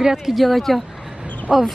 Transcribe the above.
Грядки делать, а в